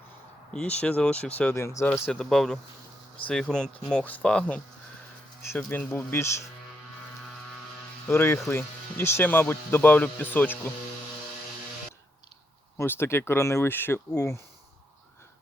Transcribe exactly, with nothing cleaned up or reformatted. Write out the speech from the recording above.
І ще залишився один. Зараз я добавлю в цей ґрунт мох сфагнум, щоб він був більш рихлий. І ще, мабуть, добавлю пісочку. Ось таке кореневище у.